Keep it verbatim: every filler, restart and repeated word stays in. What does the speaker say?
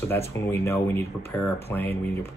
So that's when we know we need to prepare our plane, we need to